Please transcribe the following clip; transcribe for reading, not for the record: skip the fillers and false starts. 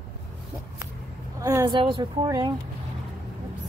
As I was recording, oops.